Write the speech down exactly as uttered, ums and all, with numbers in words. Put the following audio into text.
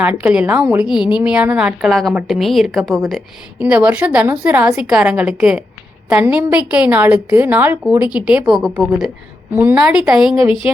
நாட்கள் எல்லாம் உங்களுக்கு இனிமையான நாட்களாக மட்டுமே இருக்க போகுது. இந்த வருஷம் தனுசு ராசிக்காரங்களுக்கு தன்னம்பிக்கை நாளுக்கு நாள் கூடிக்கிட்டே போக போகுது. முன்னாடி தயங்க விஷயம்.